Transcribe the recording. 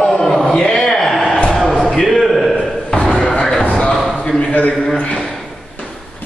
Oh yeah, that was good. I gotta stop. It's giving me a headache now.